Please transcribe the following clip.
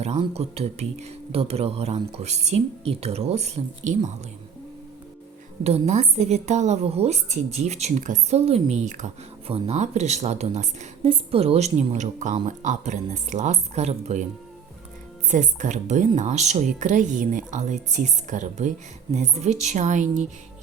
Ранку тобі, доброго ранку всім і дорослим, і малим. До нас завітала в гості дівчинка Соломійка. Вона прийшла до нас не з порожніми руками, а принесла скарби. Це скарби нашої країни, але ці скарби незвичайні.